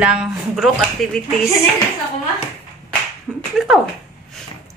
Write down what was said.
Lang group activities. Ikaw.